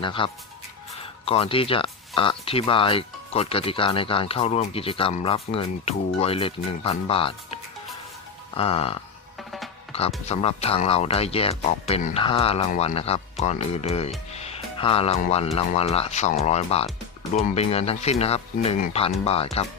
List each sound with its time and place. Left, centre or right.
0.0 s speech: centre
8.5 s speech: centre
10.2 s speech: centre
14.3 s music: centre
15.5 s speech: centre